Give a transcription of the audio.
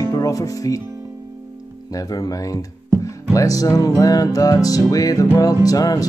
Her off her feet. Never mind. Lesson learned, that's the way the world turns.